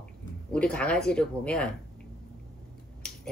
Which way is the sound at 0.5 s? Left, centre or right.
Centre.